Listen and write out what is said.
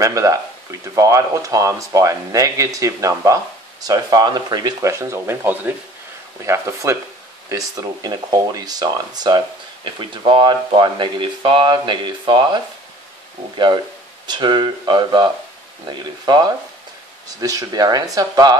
Remember that if we divide or times by a negative number, so far in the previous questions, all been positive, we have to flip this little inequality sign. So if we divide by negative 5, negative 5, we'll go 2 over negative 5. So this should be our answer, but